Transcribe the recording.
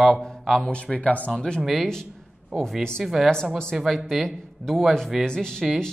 À multiplicação dos meios, ou vice-versa, você vai ter 2 vezes x.